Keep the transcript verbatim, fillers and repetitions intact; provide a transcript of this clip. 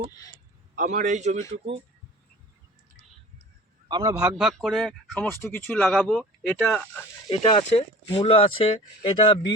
আমার এই জমিটুকু আমরা ভাগ ভাগ করে সমস্ত কিছু লাগাবো। এটা এটা আছে, মূলো আছে, এটা।